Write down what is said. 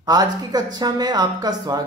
आज की कक्षा में आपका स्वागत।